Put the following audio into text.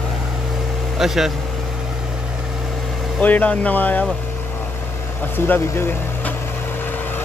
अच्छा अच्छा, ओह् जेह्ड़ा नमां आया वा अस्सू दा बीजोगे।